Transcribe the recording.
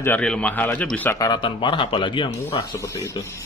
Real mahal aja bisa karatan parah, apalagi yang murah seperti itu.